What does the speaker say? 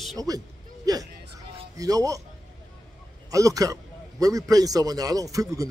A win. Yeah. You know what? I look at when we're playing someone now, I don't think we're going